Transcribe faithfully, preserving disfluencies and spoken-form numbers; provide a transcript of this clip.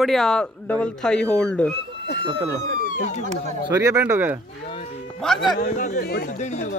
बढ़िया double Thai hold. Surya band हो गया।